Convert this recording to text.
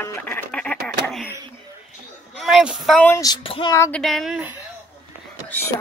My phone's plugged in. So.